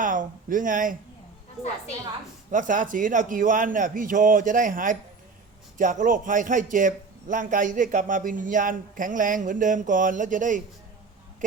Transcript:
า หรือไง รักษาศีล รักษาศีลเอากี่วันน่ะพี่โชจะได้หาย จากโรคภัยไข้เจ็บ ร่างกายจะได้กลับมาเป็นวิญญาณแข็งแรงเหมือนเดิมก่อน แล้วจะได้